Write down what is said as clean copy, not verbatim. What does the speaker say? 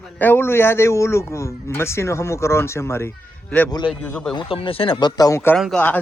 એ ઓલું યાદ આવ્યું, ઓલું મશીન હમું કરવાનું છે મારી. લે, ભૂલાઈ ગયું છે ભાઈ. હું તમને છે ને બતાવું, કારણ કે આ.